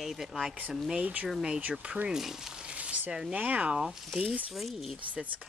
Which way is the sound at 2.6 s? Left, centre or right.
Right.